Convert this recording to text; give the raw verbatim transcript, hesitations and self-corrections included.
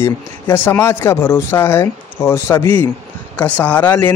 यह समाज का भरोसा है और सभी का सहारा लेना।